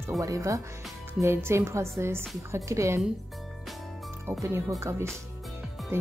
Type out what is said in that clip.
or whatever. And then same process, you hook it in, open your hook obviously, then